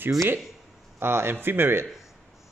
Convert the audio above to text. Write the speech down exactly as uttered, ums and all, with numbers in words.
Furiate uh, and Fumariate.